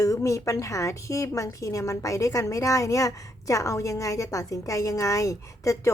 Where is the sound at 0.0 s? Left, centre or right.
Left.